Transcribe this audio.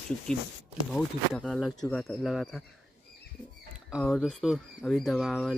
चूँकि बहुत ही तगड़ा लग चुका था, लगा था। और दोस्तों अभी दवा।